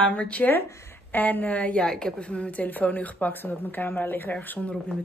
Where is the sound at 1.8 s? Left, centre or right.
Centre.